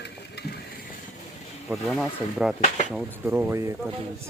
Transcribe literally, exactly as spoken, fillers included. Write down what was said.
По дванадцять брати, що от здорова є яка, дивіться.